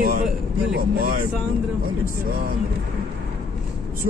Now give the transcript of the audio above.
Первомайку, Александровку. Александровку. Все.